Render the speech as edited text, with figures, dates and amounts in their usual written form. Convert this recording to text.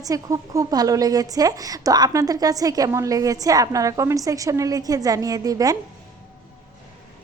খুব খুব ভালো লেগেছে। তো আপনাদের কাছে কেমন লেগেছে আপনারা কমেন্ট সেকশনে লিখে জানিয়ে দিবেন।